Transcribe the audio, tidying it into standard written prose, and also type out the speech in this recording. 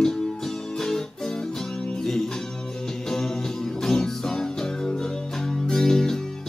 Vivre ensemble.